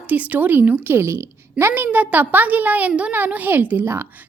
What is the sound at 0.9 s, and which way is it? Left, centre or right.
A woman's voice, right.